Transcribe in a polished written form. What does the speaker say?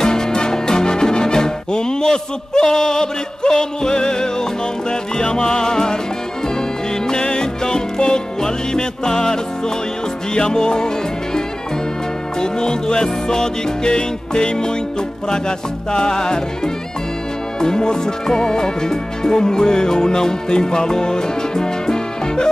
Um moço pobre como eu não deve amar e nem tampouco alimentar sonhos de amor. O mundo é só de quem tem muito pra gastar. Um moço pobre como eu não tem valor.